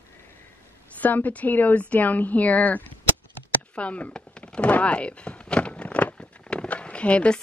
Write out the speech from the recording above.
Some potatoes down here from Thrive. Okay, this